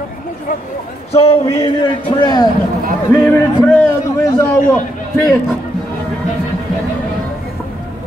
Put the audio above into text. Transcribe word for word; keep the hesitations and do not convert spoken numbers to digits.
So we will tread, we will tread with our feet.